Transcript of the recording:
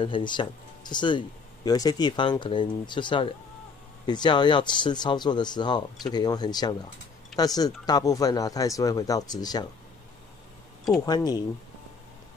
横向，就是有一些地方可能就是要比较要吃操作的时候，就可以用横向的，但是大部分呢，它还是会回到直向。不欢迎。